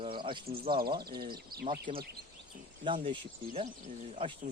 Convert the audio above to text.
Açtığımız dava mahkeme plan değişikliğiyle açtığımız.